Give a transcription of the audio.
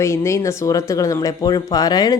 ഇന്ന ഇന്ന സൂറത്തുകൾ നമ്മളെപ്പോഴും പാരായണം.